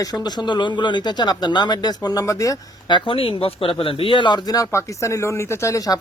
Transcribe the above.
সুন্দর সুন্দর লোনগুলো নিতে চান, আপনার নাম, address, phone number দিয়ে এখনই ইনবক্স করে ফেলেন। Real original Pakistani loan নিতে চাইলে।